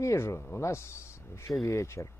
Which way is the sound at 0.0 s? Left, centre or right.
Left.